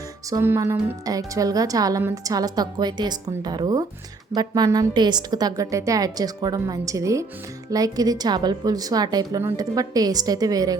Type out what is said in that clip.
So మనం యాక్చువల్గా చాలామంది చాలా తక్కువ అయితే వేసుకుంటారు, బట్ మనం టేస్ట్కి తగ్గట్టు అయితే యాడ్ చేసుకోవడం మంచిది. లైక్ ఇది చేపల పులుసు ఆ టైప్లోనే ఉంటుంది, బట్ టేస్ట్ అయితే వేరేగా.